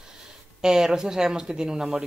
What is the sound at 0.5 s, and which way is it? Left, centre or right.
Speech, centre.